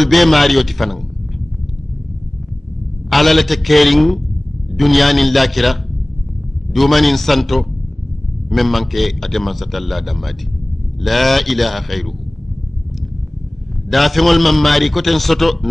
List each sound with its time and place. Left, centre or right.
0.0 s a man's voice: centre
3.1 s a man's voice: centre
13.8 s a man's voice: centre